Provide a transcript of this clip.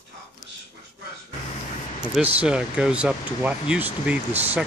Now this goes up to what used to be the